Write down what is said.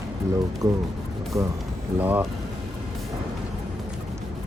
โลโก้แล้วก็ล้อ